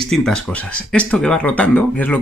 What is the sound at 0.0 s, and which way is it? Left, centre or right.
Speech, centre.